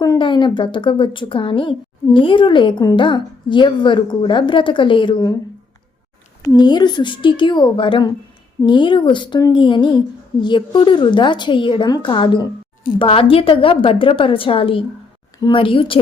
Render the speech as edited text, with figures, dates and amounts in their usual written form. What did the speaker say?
లేకుండా అయినా బ్రతకవచ్చు, కానీ నీరు లేకుండా ఎవ్వరు కూడా బ్రతకలేరు. నీరు సృష్టికి ఓ వరం. నీరు వస్తుంది అని ఎప్పుడు వృధా చెయ్యడం కాదు, బాధ్యతగా భద్రపరచాలి. మరియు.